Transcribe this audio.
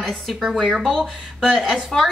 It's super wearable. But as far